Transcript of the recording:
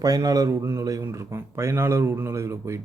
பயனாளர் உள்நுழைவுன்னு இருக்கும். பயனாளர் உள்நுழைவில் போயிட்டு.